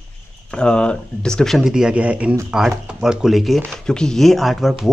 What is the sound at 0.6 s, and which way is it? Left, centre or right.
Speech, centre.